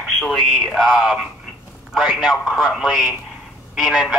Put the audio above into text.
Actually, right now currently being investigated.